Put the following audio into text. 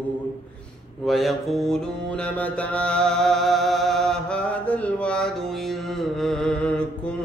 ويقولون متى هذا الوعد إن.